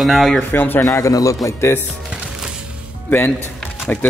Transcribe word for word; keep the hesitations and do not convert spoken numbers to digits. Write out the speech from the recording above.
Now your films are not gonna look like this, bent like this.